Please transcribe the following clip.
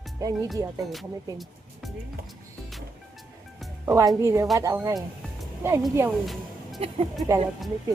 แค่นี้เดียวแต่หนูทำไม่เป็น เมื่อวานพี่ในวัดเอาให้ ง่ายนิดเดียวเอง แต่เราทำไม่เป็น